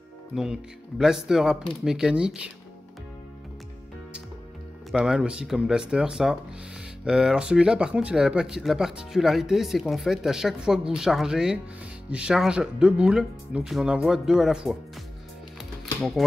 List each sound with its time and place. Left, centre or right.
0.3 s speech: centre
4.9 s speech: centre
15.8 s music: centre